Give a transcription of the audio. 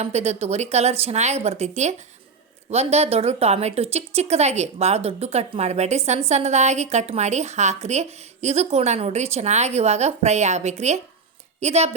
ಕೆಂಪಿದ್ದು ತಗೋರಿ, ಕಲರ್ ಚೆನ್ನಾಗಿ ಬರ್ತೈತಿ. ಒಂದು ದೊಡ್ಡ ಟೊಮೆಟೊ ಚಿಕ್ಕ ಚಿಕ್ಕದಾಗಿ, ಭಾಳ ದೊಡ್ಡ ಕಟ್ ಮಾಡಬೇಡ್ರಿ, ಸಣ್ಣ ಸಣ್ಣದಾಗಿ ಕಟ್ ಮಾಡಿ ಹಾಕ್ರಿ. ಇದು ಕೂಡ ನೋಡ್ರಿ ಚೆನ್ನಾಗಿ ಇವಾಗ ಫ್ರೈ ಆಗ್ಬೇಕ್ರಿ. ಇದು.